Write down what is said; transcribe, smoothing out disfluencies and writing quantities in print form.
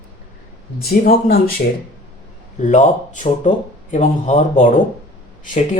যে ভগ্নাংশের লব ছোট এবং হর বড় সেটি।